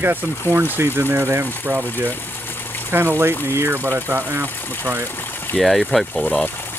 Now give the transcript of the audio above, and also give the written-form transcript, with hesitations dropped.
Got some corn seeds in there. They haven't sprouted yet. Kind of late in the year, but I thought, we'll try it. Yeah, you probably pull it off.